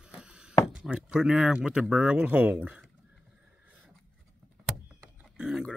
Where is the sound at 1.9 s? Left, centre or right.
Centre.